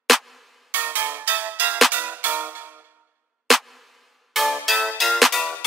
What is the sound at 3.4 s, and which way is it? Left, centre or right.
Music, centre.